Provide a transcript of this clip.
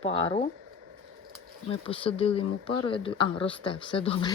Пару. Ми посадили йому пару, я думаю, а, росте, все добре.